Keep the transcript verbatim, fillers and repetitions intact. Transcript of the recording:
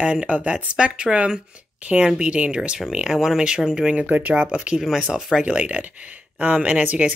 end of that spectrum can be dangerous for me. I wanna make sure I'm doing a good job of keeping myself regulated. Um, and as you guys